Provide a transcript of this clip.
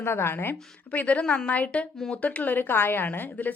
അപ്പോൾ ഇതൊരു നന്നായിട്ട് മൂത്തിട്ടുള്ളൊരു കായാണ്. ഇതിൽ